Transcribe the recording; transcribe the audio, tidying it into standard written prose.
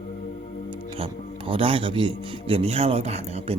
ครับพอได้ครับพี่เหรียญนี้500 บาทนะครับเป็น